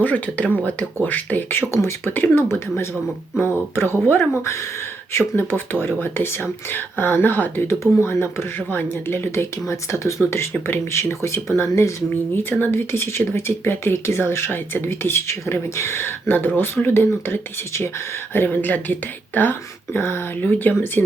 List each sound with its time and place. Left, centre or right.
0.0 s speech: left
1.5 s speech: left
2.3 s speech: left
3.3 s speech: left
3.8 s speech: right
4.1 s speech: left
7.7 s speech: left
8.5 s speech: left
10.2 s speech: left
12.4 s speech: left
18.4 s speech: left